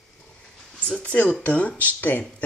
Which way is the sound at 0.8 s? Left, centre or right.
Left.